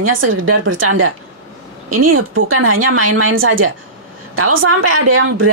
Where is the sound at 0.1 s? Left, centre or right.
Right.